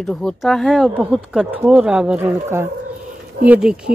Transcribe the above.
होता है और बहुत कठोर आवरण का। ये देखिए।